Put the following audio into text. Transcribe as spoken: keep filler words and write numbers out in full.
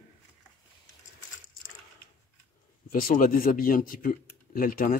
De toute façon, on va déshabiller un petit peu l'alternateur.